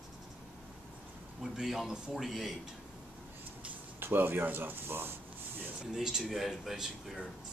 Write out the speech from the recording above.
Would be on the 48. 12 yards off the ball. Yeah, and these two guys basically are.